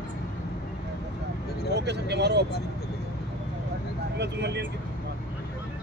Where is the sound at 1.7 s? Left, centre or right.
Right.